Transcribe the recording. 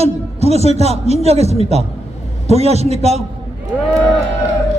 그것을 다 인정했습니다. 동의하십니까?